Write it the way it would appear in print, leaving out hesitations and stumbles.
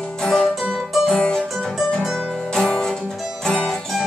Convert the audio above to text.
(no speech)